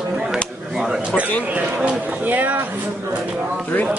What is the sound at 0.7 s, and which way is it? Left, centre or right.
Speech, centre.